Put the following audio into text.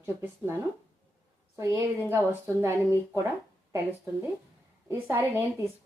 చూపిస్తున్నాను. సో ఏ విధంగా వస్తుందా అని మీకు కూడా తెలుస్తుంది. ఈ సారీ నేను తీసుకున్నాను.